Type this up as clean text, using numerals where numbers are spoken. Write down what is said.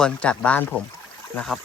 คนจากบ้านผมนะครับ